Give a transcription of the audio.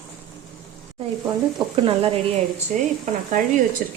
இப்போ வந்து தொக்கு நல்லா ரெடி ஆகிடுச்சு. இப்போ நான் கழுவி வச்சுருக்கேன்.